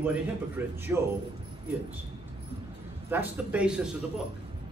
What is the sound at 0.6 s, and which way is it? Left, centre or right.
Speech, centre.